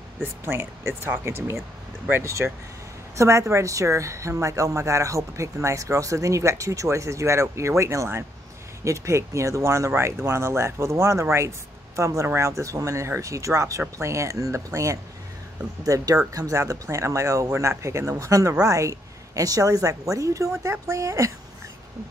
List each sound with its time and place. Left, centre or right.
0.2 s a woman's voice: right